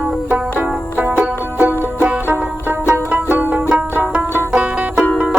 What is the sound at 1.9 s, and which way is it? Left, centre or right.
Banjo, right.